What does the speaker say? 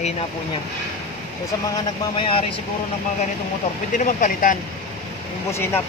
Hina po niya. So sa mga nagmamay-ari siguro ng mga ganitong motor, pwede naman palitan yung busina.